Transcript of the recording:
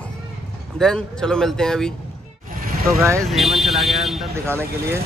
Then चलो मिलते हैं अभी। तो गाइस हेमंत चला गया अंदर दिखाने के लिए।